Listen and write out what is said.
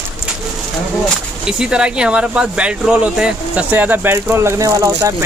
इसी तरह की हमारे पास बेल्ट रोल होते हैं। सबसे ज़्यादा बेल्ट रोल लगने वाला होता है।